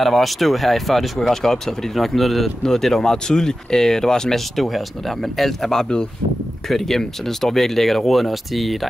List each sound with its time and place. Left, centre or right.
0.0 s speech: centre
4.6 s speech: centre